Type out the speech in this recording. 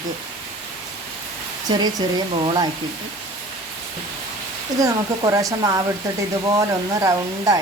ചെറിയ ചെറിയ ബോളാക്കിയിട്ട് ഇത് നമുക്ക് കുറേശ്ശെ മാവെടുത്തിട്ട് ഇതുപോലൊന്ന് റൗണ്ടായി.